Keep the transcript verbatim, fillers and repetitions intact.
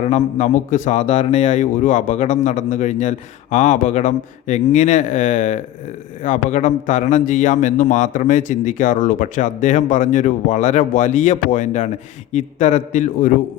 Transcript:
കാരണം നമുക്ക് സാധാരണയായി ഒരു അപകടം നടന്നു കഴിഞ്ഞാൽ ആ അപകടം എങ്ങനെ അപകടം തരണം ചെയ്യാം എന്ന് മാത്രമേ ചിന്തിക്കാറുള്ളൂ. പക്ഷേ അദ്ദേഹം പറഞ്ഞൊരു വളരെ വലിയ പോയിന്റാണ് ഇത്തരത്തിൽ ഒരു.